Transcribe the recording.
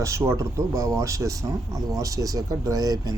Fresh వాటర్తో బాగా wash చేస్తాం. అది వాష్ చేశాక డ్రై అయిపోయింది.